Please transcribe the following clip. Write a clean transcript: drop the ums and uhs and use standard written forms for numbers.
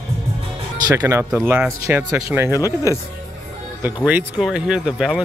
Checking out the last chance section right here. Look at this. The grade school right here, the